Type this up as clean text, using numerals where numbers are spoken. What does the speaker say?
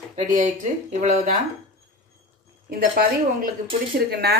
Ready ஆயிட்டு. இவ்வளவுதான். இந்த பதிவு உங்களுக்கு பிடிச்சிருக்குன்னா.